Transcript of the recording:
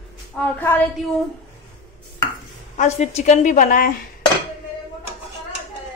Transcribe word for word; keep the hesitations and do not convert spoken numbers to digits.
और खा लेती हूँ। आज फिर चिकन भी बना है।